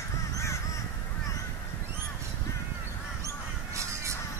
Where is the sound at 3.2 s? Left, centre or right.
Right.